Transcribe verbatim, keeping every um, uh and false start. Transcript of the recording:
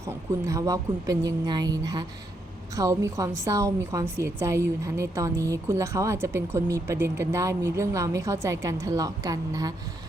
ของคุณนะคะว่าคุณเป็นยังไงนะคะ เขามีความเศร้ามีความเสียใจอยู่นะคะในตอนนี้คุณและเขาอาจจะเป็นคนมีประเด็นกันได้ มีเรื่องราวไม่เข้าใจกันทะเลาะกันนะคะ